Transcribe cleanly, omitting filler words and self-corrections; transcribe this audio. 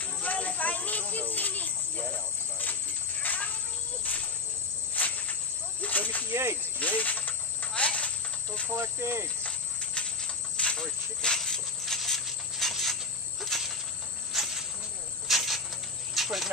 If I need to, you need to. Wet outside, it just Go get the eggs, Jake. What? Go collect eggs. Or chicken.